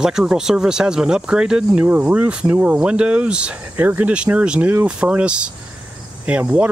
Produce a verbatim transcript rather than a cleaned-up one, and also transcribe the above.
Electrical service has been upgraded, newer roof, newer windows, air conditioners, new furnace, and water.